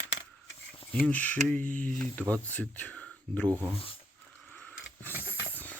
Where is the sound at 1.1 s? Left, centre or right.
Left.